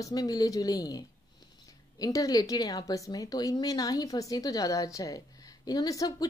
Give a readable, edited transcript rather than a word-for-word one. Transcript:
में मिले जुले ही हैं, इंटर रिलेटेड हैं आपस में, तो इनमें ना ही फंसे तो ज़्यादा अच्छा है। इन्होंने सब कुछ।